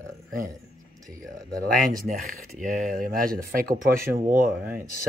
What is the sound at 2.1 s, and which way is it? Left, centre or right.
Speech, right.